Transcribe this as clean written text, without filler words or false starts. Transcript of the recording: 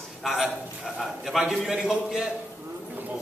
Have I given you any hope yet?